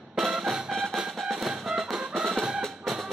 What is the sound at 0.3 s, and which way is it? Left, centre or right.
Music, centre.